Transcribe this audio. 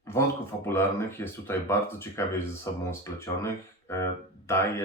Wątków fabularnych jest tutaj bardzo ciekawie ze sobą splecionych. Daje